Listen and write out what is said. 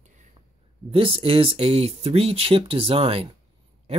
This is a 3-chip design.